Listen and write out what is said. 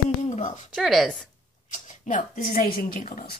Jingle Bells. Sure it is. No, this is how you sing Jingle Bells.